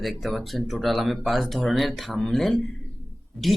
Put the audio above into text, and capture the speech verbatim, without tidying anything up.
দেখতে পাচ্ছেন টোটাল আমি পাঁচ ধরনের থাম্বনেল।